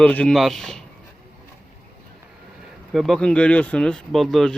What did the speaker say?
Bıldırcınlar. Ve bakın görüyorsunuz bıldırcın.